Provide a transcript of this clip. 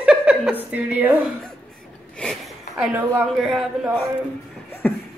In the studio. I no longer have an arm.